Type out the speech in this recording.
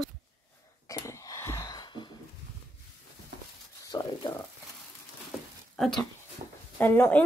Okay. So dark. Okay. They're not in.